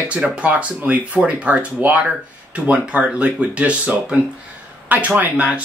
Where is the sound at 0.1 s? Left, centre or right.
Centre.